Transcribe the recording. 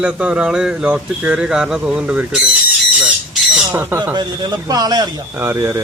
ഇല്ലാത്ത ഒരാള് ലോഫ്റ്റ് കയറിയ കാരണം തോന്നുന്നുണ്ട് ഇവർക്കൊരു, അല്ലേ? എളുപ്പം ആളെ അറിയാം. അറിയാം.